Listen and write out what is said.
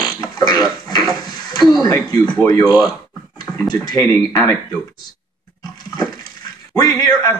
Thank you for your entertaining anecdotes. We here at